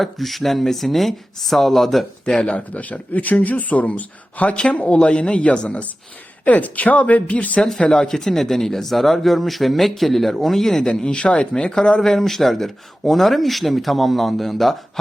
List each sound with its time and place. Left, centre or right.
0.0 s speech: centre
2.2 s speech: left
4.5 s speech: left
6.4 s speech: left
7.9 s speech: centre
10.8 s speech: left
12.0 s speech: centre